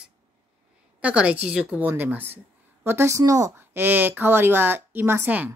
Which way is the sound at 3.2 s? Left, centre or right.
Right.